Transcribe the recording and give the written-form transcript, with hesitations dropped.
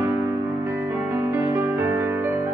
(no speech)